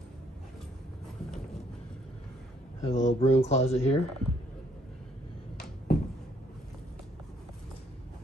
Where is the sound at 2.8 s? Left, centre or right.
Centre.